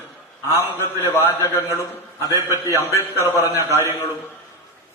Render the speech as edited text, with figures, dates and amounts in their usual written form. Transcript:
ആമുഖത്തിലെ വാചകങ്ങളും അതേപ്പറ്റി അംബേദ്കർ പറഞ്ഞ കാര്യങ്ങളും.